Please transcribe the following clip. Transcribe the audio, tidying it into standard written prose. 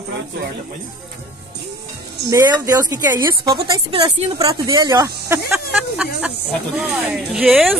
Meu Deus, o que que é isso? Pode botar esse pedacinho no prato dele, ó. Jesus.